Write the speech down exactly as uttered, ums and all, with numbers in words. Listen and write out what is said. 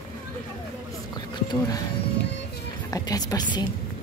Скульптура. Опять бассейн.